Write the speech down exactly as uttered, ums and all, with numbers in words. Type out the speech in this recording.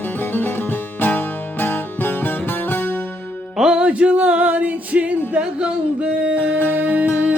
Acılar içinde kaldım.